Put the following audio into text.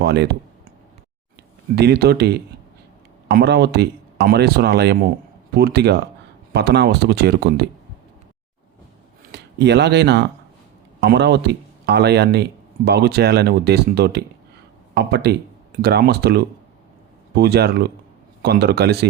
పోలేదు. దీనితోటి అమరావతి అమరేశ్వరాలయము పూర్తిగా పతనావస్థకు చేరుకుంది. ఎలాగైనా అమరావతి ఆలయాన్ని బాగు చేయాలనే ఉద్దేశంతో అప్పటి గ్రామస్తులు, పూజారులు కొందరు కలిసి.